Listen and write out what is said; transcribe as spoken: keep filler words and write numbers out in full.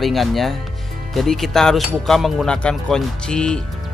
Saringannya. Jadi kita harus buka menggunakan kunci.